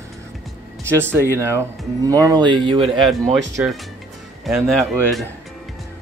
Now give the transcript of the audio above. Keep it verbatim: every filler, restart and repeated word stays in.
Just so you know, normally you would add moisture and that would